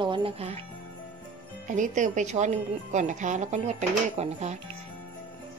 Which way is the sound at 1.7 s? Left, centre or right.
Right.